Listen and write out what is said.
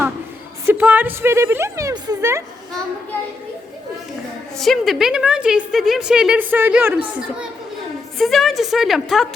Sipariş verebilir miyim size? Hamburger yapayım mi size? Şimdi benim önce istediğim şeyleri söylüyorum size. Size önce söylüyorum. Tatlı.